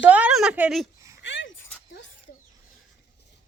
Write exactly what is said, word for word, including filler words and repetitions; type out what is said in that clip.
ধরো না খেরি। দোস্ত।